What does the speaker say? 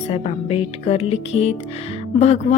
साहेब आंबेडकर लिखित भगवान.